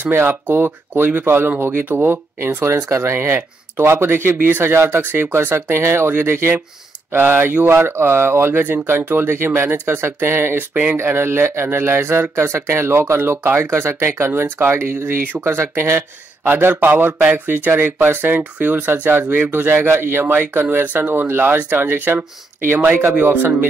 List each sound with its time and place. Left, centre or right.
0.1 s speech: right
10.7 s speech: centre
11.1 s speech: right